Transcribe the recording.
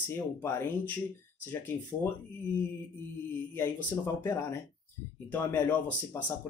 um parente, seja quem for, e aí você não vai operar, né? Então é melhor você passar por